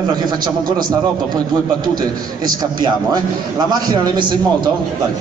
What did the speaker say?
Che facciamo ancora sta roba, poi due battute e scappiamo, eh? La macchina l'hai messa in moto? Dai.